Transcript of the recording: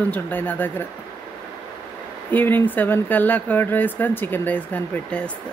ఉంటాయి నా దగ్గర. ఈవినింగ్ 7 కల్లా కర్డ్ రైస్ కానీ చికెన్ రైస్ కానీ పెట్టేస్తా.